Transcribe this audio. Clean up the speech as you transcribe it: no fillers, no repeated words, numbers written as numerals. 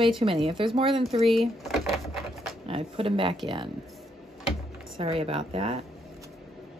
Way too many. If there's more than three, I put them back in. Sorry about that.